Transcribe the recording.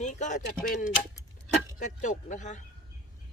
นี่ก็จะเป็น กระจกนะคะ